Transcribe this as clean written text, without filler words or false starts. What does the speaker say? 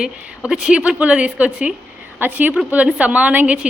ఒక చీపురు పుల్ల తీసుకొచ్చి ఆ చీపురు పుల్లని సమానంగా.